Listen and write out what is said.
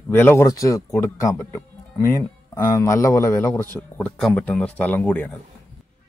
വില കുറച്ച് കൊടുക്കാൻ പറ്റും. മീൻ നല്ലപോലെ വില കുറച്ച് കൊടുക്കാൻ പറ്റുന്ന ഒരു സ്ഥലം കൂടിയാണിത്.